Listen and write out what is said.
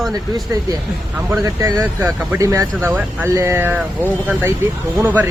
ಒಂದು ಟ್ವಿಸ್ಟ್ ಐತಿ, ಅಂಬಡಗಟ್ಟ್ಯಾಗ ಕಬಡ್ಡಿ ಮ್ಯಾಚ್ ಅದಾವ, ಅಲ್ಲಿ ಹೋಗ್ಬೇಕಂತ ಐತಿ, ಹೋಗೋಣ ಬರ್ರಿ.